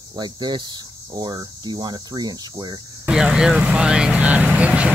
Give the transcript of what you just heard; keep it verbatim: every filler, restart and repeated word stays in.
Like this, or do you want a three inch square? We are aerifying on an inch and